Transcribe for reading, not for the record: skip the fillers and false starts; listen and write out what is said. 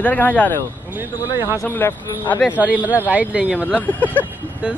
इधर कहाँ जा रहे हो? हमने तो बोला यहाँ से हम लेफ्ट। अबे सॉरी, मतलब राइट लेंगे मतलब। तो।